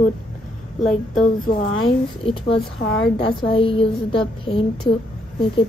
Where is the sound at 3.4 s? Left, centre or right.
Centre.